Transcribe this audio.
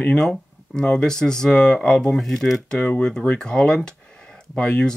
Eno. Now this is an album he did with Rick Holland by